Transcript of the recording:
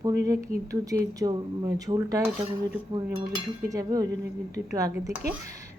পনিরে কিন্তু যে ঝোলটা, এটা কিন্তু একটু পনিরের মধ্যে ঢুকে যাবে, ওই জন্য কিন্তু একটু আগে থেকে।